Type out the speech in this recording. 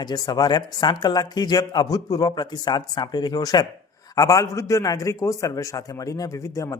આજે સવારે 7 કલાકથી જ અભૂતપૂર્વ પ્રતિસાદ સાંપડી રહ્યો છે. આબાલ વૃદ્ધ નાગરિકો સર્વે સાથે મળીને વિવિધ.